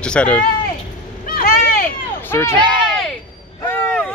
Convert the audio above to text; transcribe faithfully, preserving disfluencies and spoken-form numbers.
Just had a Hey! Hey! surgery. Hey!